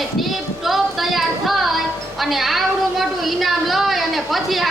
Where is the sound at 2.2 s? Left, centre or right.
Centre.